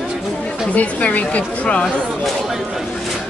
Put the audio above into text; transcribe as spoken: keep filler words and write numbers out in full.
Because it's very good price.